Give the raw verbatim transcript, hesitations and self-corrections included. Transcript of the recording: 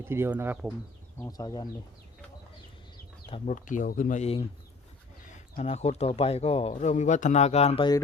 ทีเดียวนะครับผมน้องสายันเลย ทำรถเกี่ยวขึ้นมาเอง อนาคตต่อไปก็เริ่มวิวัฒนาการไป